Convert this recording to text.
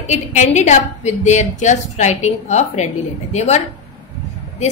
It ended up with their just writing a friendly letter. They